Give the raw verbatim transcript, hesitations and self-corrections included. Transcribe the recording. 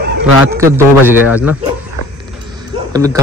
रात के दो बज गए आज ना। अभी।